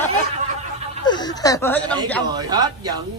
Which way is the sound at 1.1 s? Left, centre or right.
Centre.